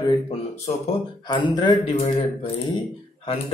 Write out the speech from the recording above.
Divide பண்ணணும். So அப்போ 100 divided by 100.